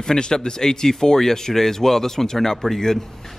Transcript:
Finished up this AT4 yesterday as well. This one turned out pretty good.